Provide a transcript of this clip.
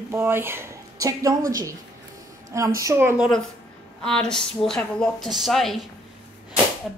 By technology. And I'm sure a lot of artists will have a lot to say.